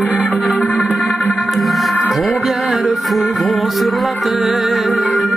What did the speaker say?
Combien de fous vont sur la terre?